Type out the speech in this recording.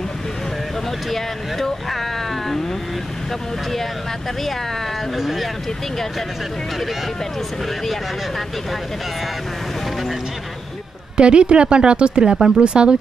Kemudian doa, kemudian material untuk yang ditinggal dan untuk diri pribadi sendiri yang nanti ada di sana. Dari 881